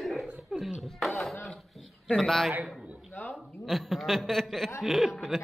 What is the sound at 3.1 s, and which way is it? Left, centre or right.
Speech, left.